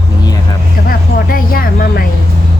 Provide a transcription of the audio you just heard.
อย่างนี้นะครับ แต่ว่าพอได้ย่ามาใหม่